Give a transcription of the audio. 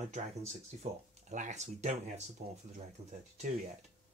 Dragon 64. Alas, we don't have support for the Dragon 32 yet.